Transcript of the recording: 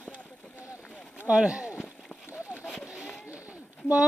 Vale.